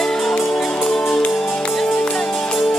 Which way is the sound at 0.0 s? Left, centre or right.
Centre.